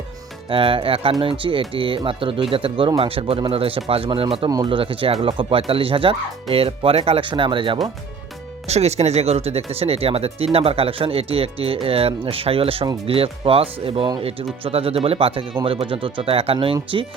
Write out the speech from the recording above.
51 ইঞ্চি। এটি মাত্র দুই দাঁতের গরু, মাংসের পরিমাণ রয়েছে 5 মনের মতো, মূল্য রেখেছে 1,45,000। এর পরে কালেকশনে আমরা যাব। দর্শক, স্ক্রিনে যে গরুটি দেখতেছেন এটি আমাদের 3 নাম্বার কালেকশন। এটি একটি সাইওয়ালের সঙ্গে গিরের ক্রস এবং এটির উচ্চতা যদি বলি পা থেকে কোমরে পর্যন্ত উচ্চতা 51 ইঞ্চি।